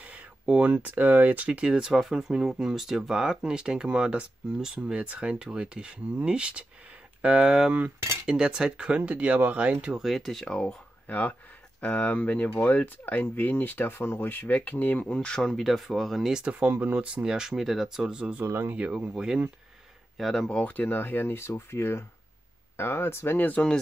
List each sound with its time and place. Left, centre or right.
0.0 s speech: right
5.0 s speech: right
9.9 s speech: centre
10.4 s speech: centre
11.1 s speech: left
15.1 s speech: centre
15.6 s speech: centre
16.3 s speech: right
18.4 s speech: right
18.8 s speech: centre
20.2 s speech: centre
20.4 s speech: left